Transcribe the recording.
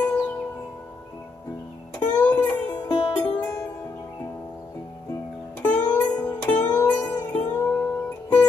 (no speech)